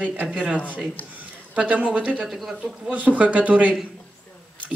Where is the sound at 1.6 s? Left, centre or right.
Right.